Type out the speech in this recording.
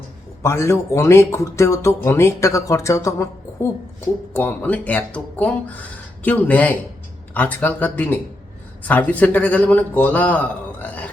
পারলেও অনেক ঘুরতে হতো, অনেক টাকা খরচা হতো। আমার খুব খুব কম, মানে এত কম কেউ নেয় আজকালকার দিনে। সার্ভিস সেন্টারে গেলে মানে গলা।